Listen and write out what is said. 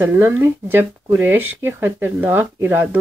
वसल्लम ने जब कुरैश के ख़तरनाक इरादों।